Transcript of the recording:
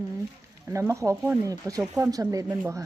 อันนั้นมาขอพรนี่ประสบความสำเร็จแม่นบ่คะ